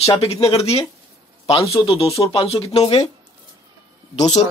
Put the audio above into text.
Rickshaw पे कितने कर दिए? 500, तो 200 और 500 कितने हो गए? 200।